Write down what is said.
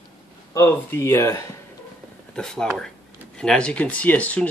of the flour. And as you can see, as soon